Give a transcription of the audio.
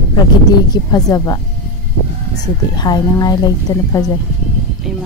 ꯄ꯭ꯔꯀꯤꯇꯤꯒꯤ ꯐꯖꯕ ꯁꯤꯗꯤ ꯍꯥꯏꯅꯉꯥꯏ ꯂꯩꯇꯅ ꯐꯖꯩ꯫